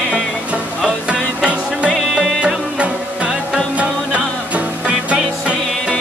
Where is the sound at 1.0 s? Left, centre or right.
Centre.